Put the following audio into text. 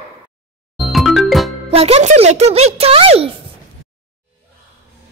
Welcome to Little Big Toys!